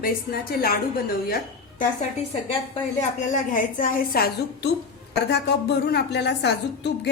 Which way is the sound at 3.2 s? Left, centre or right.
Left.